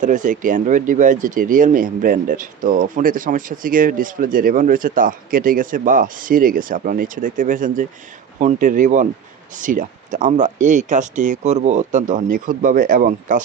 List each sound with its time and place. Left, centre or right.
0.0 s speech: right